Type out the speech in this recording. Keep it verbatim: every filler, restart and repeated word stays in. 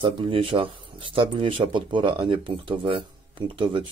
Stabilniejsza, stabilniejsza podpora, a nie punktowe, punktowe.